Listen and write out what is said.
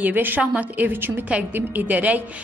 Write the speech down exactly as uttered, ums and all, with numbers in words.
Evi şahmat evi kimi təqdim edərək.